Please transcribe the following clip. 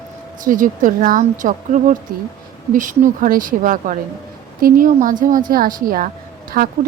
শ্রীযুক্ত রাম চক্রবর্তী বিষ্ণু ঘরে সেবা করেন। তিনিও মাঝে মাঝে আসিয়া ঠাকুরের।